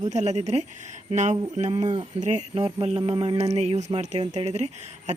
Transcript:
ಅಲ್ಲದಿದ್ದರೆ ನಾವು ನಮ್ಮ ಅಂದರೆ ನಾರ್ಮಲ್ ನಮ್ಮ ಮಣ್ಣನ್ನೇ ಯೂಸ್ ಮಾಡ್ತೇವೆ ಅಂತ ಹೇಳಿದರೆ.